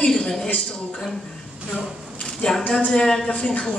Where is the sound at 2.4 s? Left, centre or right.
Left.